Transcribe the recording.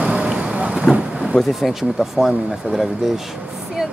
Você sente muita fome nessa gravidez? Sinto.